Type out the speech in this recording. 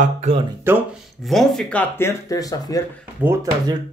Bacana. Então, vão ficar atentos terça-feira. Vou trazer.